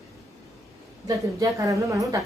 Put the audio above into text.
ఇట్లా త్రిభుజాకారంలో మనము టక్స్.